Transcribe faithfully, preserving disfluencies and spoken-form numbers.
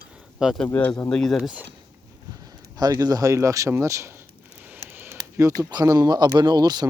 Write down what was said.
Zaten birazdan da gideriz. Herkese hayırlı akşamlar. YouTube kanalıma abone olursanız